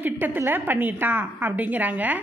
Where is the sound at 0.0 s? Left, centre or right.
Right.